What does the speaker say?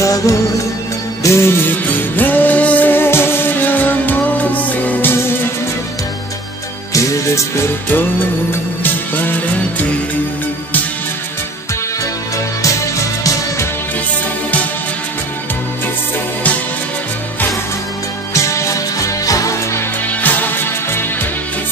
Sabor de mi primer amor que despertó para ti.